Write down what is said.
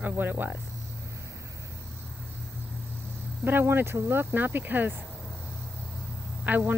Of what it was. But I wanted to look, not because I wanted